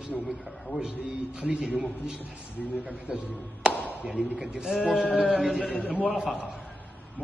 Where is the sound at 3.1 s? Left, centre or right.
Right.